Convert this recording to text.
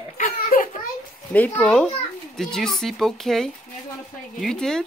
Maple, did you sleep okay? You guys want to play a game? You did?